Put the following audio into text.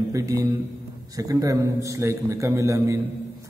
Amphetamine, secondary amines like mecamylamine.